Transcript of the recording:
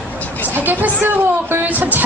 자기 패스워크를 참 잘.